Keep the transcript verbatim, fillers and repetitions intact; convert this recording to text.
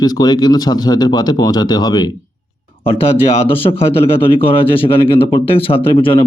Piece করে কিন্তু ছাত্রছাত্রীদের পাতে পৌঁছাতে হবে। অর্থাৎ যে আদর্শ খাদ্য তালিকা তৈরি করা হয়েছে, সেখানে কিন্তু প্রত্যেক ছাত্রের পিছনে।